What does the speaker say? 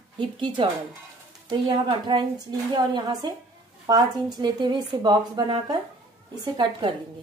Hip की चौड़ाई। तो ये हम 18 इंच लेंगे और यहाँ से 5 इंच लेते हुए इसे बॉक्स बनाकर इसे कट कर लेंगे।